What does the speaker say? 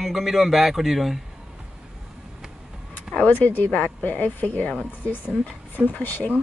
I'm going to be doing back. What are you doing? I was going to do back, but I figured I want to do some pushing.